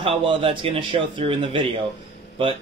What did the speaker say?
How well that's going to show through in the video, but